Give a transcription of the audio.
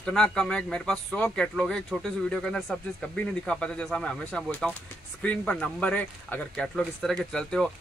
उतना कम है। मेरे पास 100 कैटलॉग है, एक छोटे से वीडियो के अंदर सब चीज कभी नहीं दिखा पाते, जैसा मैं हमेशा बोलता हूँ। स्क्रीन पर नंबर है, अगर कैटलॉग इस तरह के चलते हो।